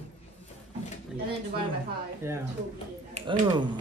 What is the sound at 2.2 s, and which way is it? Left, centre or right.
A man's voice, centre.